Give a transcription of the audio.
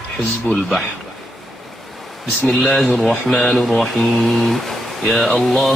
حزب البحر. بسم الله الرحمن الرحيم. يا الله.